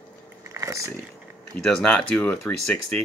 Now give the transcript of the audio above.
Let's see. He does not do a 360.